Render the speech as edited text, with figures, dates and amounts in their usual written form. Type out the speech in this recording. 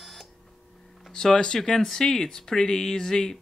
So as you can see, it's pretty easy.